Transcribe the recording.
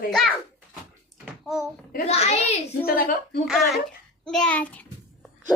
ও। মুখটা দেখো, মুখটা দেখো। Dad.